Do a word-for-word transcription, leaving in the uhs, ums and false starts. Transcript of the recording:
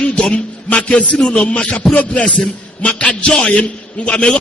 Ndụ m, maka ezinụlọ m, maka progress m, maka joy m. Ngwa meghe.